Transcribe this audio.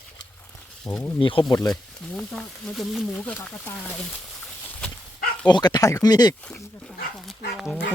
โอ้มีครบหมดเลย หมูก็มันจะมีหมูกับกระต่าย โอ้กระต่ายก็มีอีก มีกระต่ายสองตัว โอ้